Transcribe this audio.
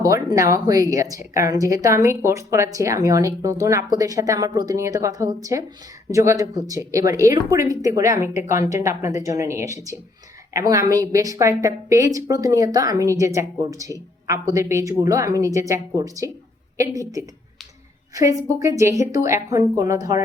নেওয়া হয়ে গেছে, কারণ যেহেতু আমি কোর্স করাচ্ছি, আমি অনেক নতুন আপুদের সাথে আমার প্রতিনিয়ত কথা হচ্ছে, যোগাযোগ হচ্ছে। এবার এর উপরে ভিত্তি করে আমি একটা কন্টেন্ট আপনাদের জন্য নিয়ে এসেছি এবং আমি বেশ কয়েকটা পেজ প্রতিনিয়ত আমি নিজে চেক করছি, আপুদের পেজগুলো আমি নিজে চেক করছি। এর ভিত্তিতে ফেসবুকে যেহেতু এখন কোনো ধরনের